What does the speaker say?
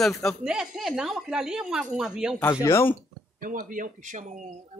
Não é ET não, aquilo ali é um avião que Avião? Chama, é um avião que chama um.